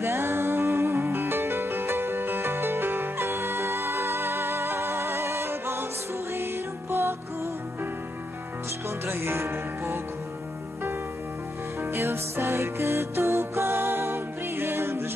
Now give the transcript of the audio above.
É bom sorrir um pouco, descontrair-me um pouco. Eu sei que tu compreendes.